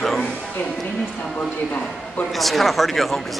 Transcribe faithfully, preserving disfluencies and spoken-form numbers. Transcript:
Home. El tren está por llegar. Por It's kind of hard to go home because.